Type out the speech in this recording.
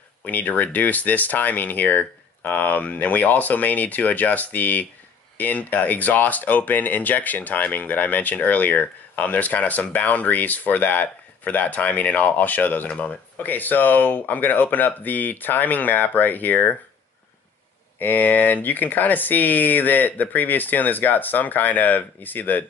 We need to reduce this timing here. And we also may need to adjust the exhaust open injection timing that I mentioned earlier. There's kind of some boundaries for that timing, and I'll show those in a moment. Okay, so I'm going to open up the timing map right here, and you can kind of see that the previous tune has got some kind of, you see the